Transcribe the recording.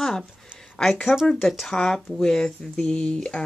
I covered the top with the